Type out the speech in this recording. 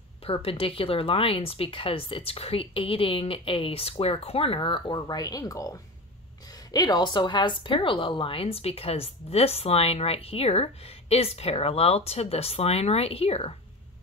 Perpendicular lines because it's creating a square corner or right angle. It also has parallel lines because this line right here is parallel to this line right here.